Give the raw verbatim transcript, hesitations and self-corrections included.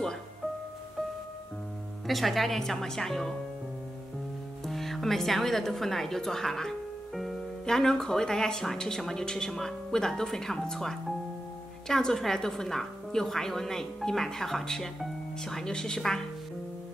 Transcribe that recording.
再少加点小磨香油，我们咸味的豆腐脑也就做好了。两种口味，大家喜欢吃什么就吃什么，味道都非常不错。这样做出来的豆腐脑又滑又嫩，比买菜好吃，喜欢就试试吧。